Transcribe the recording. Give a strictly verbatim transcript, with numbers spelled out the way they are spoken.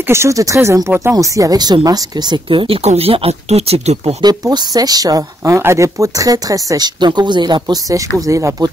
Quelque chose de très important aussi avec ce masque, c'est que il convient à tout type de peau. Des peaux sèches, hein, à des peaux très très sèches. Donc que vous ayez la peau sèche, que vous ayez la peau